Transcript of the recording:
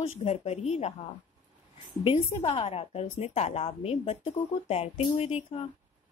घर पर ही रहा। बिल से बाहर आकर उसने तालाब में बत्तखों को तैरते हुए देखा।